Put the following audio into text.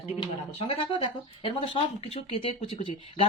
Tiffin বানাবো, সঙ্গে থাকো। দেখো এর মধ্যে সব কিছু কেটে কুচি কুচি।